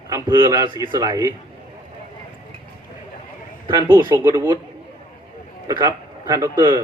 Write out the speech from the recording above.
อำเภอราศีสไลย ท่านผู้ทรงคุณวุฒิ นะครับ ท่านดร.